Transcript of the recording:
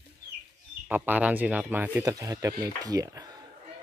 Paparan sinar matahari terhadap media.